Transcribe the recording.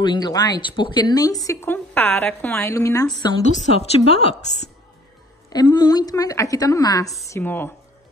Ring light, porque nem se compara com a iluminação do softbox. É muito mais... Aqui tá no máximo, ó.